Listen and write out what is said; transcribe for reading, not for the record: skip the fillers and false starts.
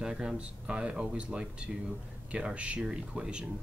Diagrams, I always like to get our shear equation.